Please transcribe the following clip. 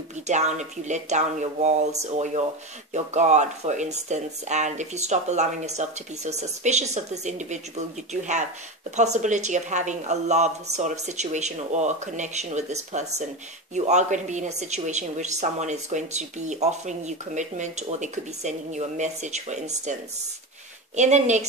Be down if you let down your walls or your guard, for instance. And if you stop allowing yourself to be so suspicious of this individual, you do have the possibility of having a love sort of situation or a connection with this person. You are going to be in a situation in which someone is going to be offering you commitment, or they could be sending you a message, for instance. In the next